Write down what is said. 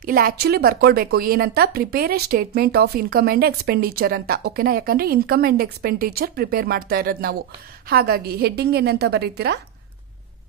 ಇಲ್ಲ, ಆಕ್ಚುಲಿ ಬರ್ಕೊಳ್ಬೇಕು ಏನಂತ, prepare a statement of income and expenditure ಅಂತ, ಓಕೆನಾ? ಯಾಕಂದ್ರೆ income and expenditure prepare ಮಾಡ್ತಾ ಇರೋದು ನಾವು. ಹಾಗಾಗಿ ಹೆಡ್ಡಿಂಗ್ ಏನಂತ ಬರೀತೀರಾ?